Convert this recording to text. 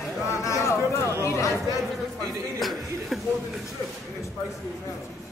Nah, it's different, bro. Eat it. Eat it, eat it, eat it. Holding the chip and it's spicy as hell.